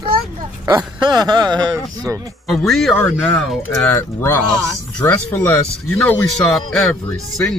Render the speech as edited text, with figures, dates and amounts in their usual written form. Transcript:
So we are now at Ross, Dress for Less. You know we shop every single